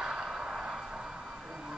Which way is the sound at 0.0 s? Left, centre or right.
Centre.